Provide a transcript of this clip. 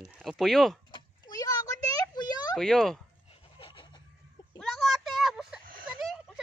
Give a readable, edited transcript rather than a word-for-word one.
Oh, puyo. Puyo ako di, puyo. Puyo. Wala ko ate. Usa ni? Usa.